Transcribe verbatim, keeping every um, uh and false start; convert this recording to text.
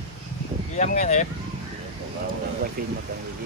Ghi âm nghe thiệt. Quay phim mà cần gì.